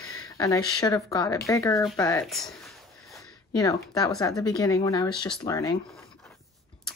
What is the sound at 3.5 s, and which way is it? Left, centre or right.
Speech, centre.